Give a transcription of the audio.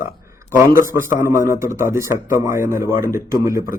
കോൺഗ്രസ് പ്രസ്ഥാനം അതിനകത്തെടുത്ത അതിശക്തമായ നിലപാടിന്റെ ഏറ്റവും വലിയ.